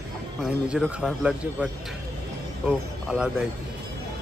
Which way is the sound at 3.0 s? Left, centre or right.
Centre.